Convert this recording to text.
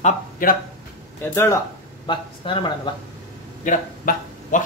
Up ಗಿಡಪ್ ಎದ್ದೋಳು, ಬಾ ಸ್ನಾನ ಮಾಡೋಣ ಬಾ, ಗಿಡಪ್ ಬಾ.